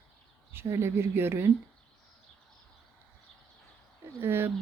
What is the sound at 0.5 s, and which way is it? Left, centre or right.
Speech, right.